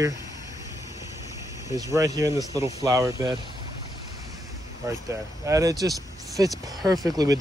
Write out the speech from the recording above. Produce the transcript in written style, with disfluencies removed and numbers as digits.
Is right here in this little flower bed, right there. And it just fits perfectly with